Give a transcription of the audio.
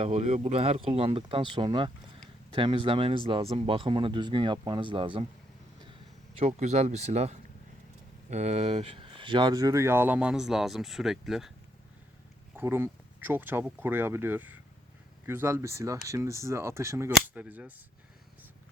Oluyor. Bunu her kullandıktan sonra temizlemeniz lazım. Bakımını düzgün yapmanız lazım. Çok güzel bir silah. Şarjörü yağlamanız lazım sürekli. Kurum çok çabuk kuruyabiliyor. Güzel bir silah. Şimdi size atışını göstereceğiz.